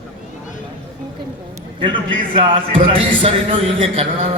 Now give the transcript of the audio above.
ಎಲ್ಲರೂ ಪ್ಲೀಸ್. ಪ್ರತಿ ಸರಿನೂ ಹೀಗೆ ಕನ್ನಡ.